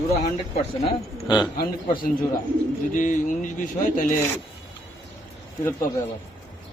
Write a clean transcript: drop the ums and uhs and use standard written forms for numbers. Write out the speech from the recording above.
জোড়া 100%। হ্যাঁ। হ্যাঁ। 100% জোড়া। যদি 19-20 হয় তাহলে ফেরত পাবে আবার।